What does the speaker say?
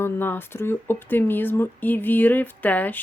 Настрою, оптимізму і віри в те,